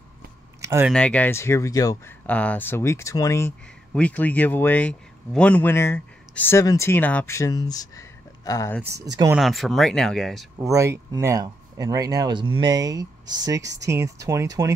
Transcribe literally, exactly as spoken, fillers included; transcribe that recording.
Other than that, guys, here we go. Uh, so week twenty, weekly giveaway, one winner, seventeen options. Uh, it's, it's going on from right now, guys. Right now. And right now is May sixteenth, twenty twenty.